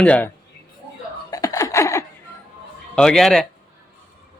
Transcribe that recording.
જાય હવે ક્યારે?